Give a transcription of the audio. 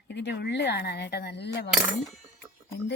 ഇതിന്റെ ഉള്ളു കാണാനായിട്ടാ നല്ല ഭംഗി. എന്ത്.